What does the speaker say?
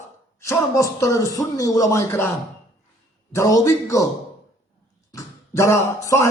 সর্বস্তরের সুন্নি উলামায়ে কেরাম, যারা অভিজ্ঞ, যারা।